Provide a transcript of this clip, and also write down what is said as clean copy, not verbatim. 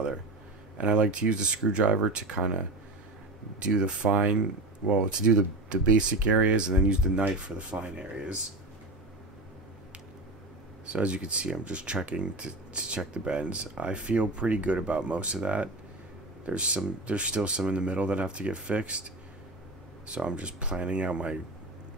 And I like to use the screwdriver to kind of do the fine, well, to do the basic areas, and then use the knife for the fine areas. So as you can see, I'm just checking to check the bends. I feel pretty good about most of that. There's still some in the middle that have to get fixed. So I'm just planning out my